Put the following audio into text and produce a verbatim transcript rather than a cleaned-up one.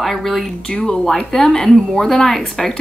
I really do like them, and more than I expected.